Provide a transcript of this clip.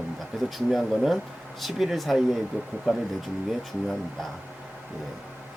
겁니다. 그래서 중요한 거는 11일 사이에 그 고가를 내주는 게 중요합니다. 예.